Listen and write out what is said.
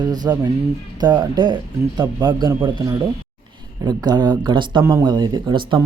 స్వామి ఎంత అంటే ఎంత బాగా కనపడుతున్నాడు. ఇక్కడ గడస్తంభం కదా ఇది. గడస్తంభం.